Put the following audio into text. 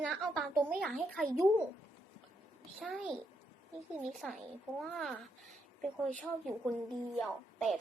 นะเอาตามตรงไม่อยากให้ใครยุ่ง ใช่ นี่คือนิสัย เพราะว่าเป็นคนชอบอยู่คนเดียว แต่